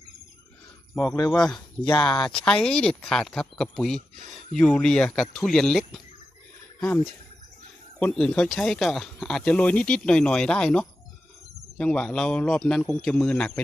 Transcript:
บอกเลยว่าอย่าใช้เด็ดขาดครับกับปุ๋ย ยูเรียกับทุเรียนเล็ก ห้าม คนอื่นเขาใช้ก็อาจจะโรยนิดๆหน่อยๆได้เนาะ จังหวะเรารอบนั้นคงจะมือหนักไป